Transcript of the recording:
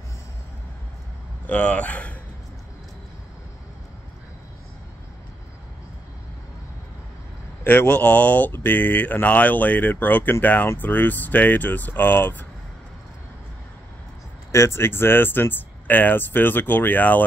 It will all be annihilated, broken down through stages of its existence as physical reality.